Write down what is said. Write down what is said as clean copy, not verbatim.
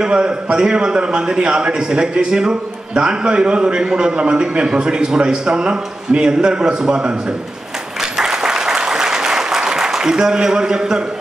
1700 మందిని already select చేసిండ్రు. దాంట్లో ఈరోజు 200-300 మందికి మేము ప్రొసీడింగ్స్ కూడా ఇస్తూ ఉన్నాం. మీ అందరు కూడా శుభాకాంక్షలు. ఇతరులు ఎవరు చెప్తారు?